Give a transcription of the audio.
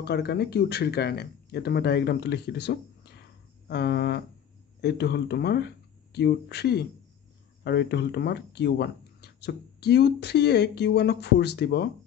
কাৰ কাৰণে? কিউ থ্ৰীৰ কাৰণে। ইয়াতে মই ডায়েগ্ৰামটো লিখি দিছোঁ। এইটো হ'ল তোমাৰ কিউ থ্ৰী আৰু এইটো হ'ল তোমাৰ Q1। চ' কিউ থ্ৰীয়ে কিউ ওৱানক ফ'ৰ্চ দিব।